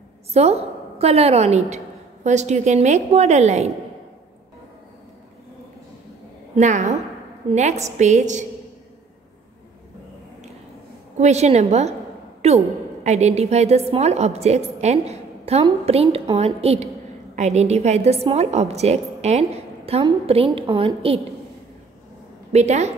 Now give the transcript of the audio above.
So color on it. First you can make border line. Now next page. Question number 2. Identify the small objects and thumbprint on it. Identify the small objects and thumbprint on it. Beta,